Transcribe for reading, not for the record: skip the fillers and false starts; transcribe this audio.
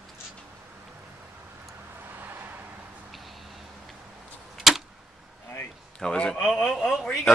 How is it? Oh, where you going?